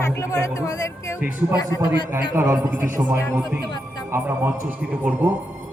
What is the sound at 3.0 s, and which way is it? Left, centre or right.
Speech, right.